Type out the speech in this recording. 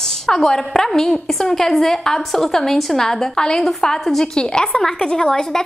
Agora, pra mim, isso não quer dizer absolutamente nada, além do fato de que essa marca de relógio deve